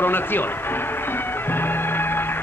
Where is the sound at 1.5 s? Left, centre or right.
Left.